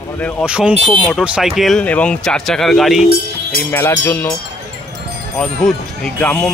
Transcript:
আমাদের অসংখ্য motor cycle এবং চার চাকার গাড়ি এই মেলার জন্য। অদ্ভুত এই গ্রাম্য।